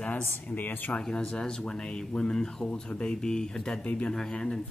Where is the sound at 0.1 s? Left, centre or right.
Left.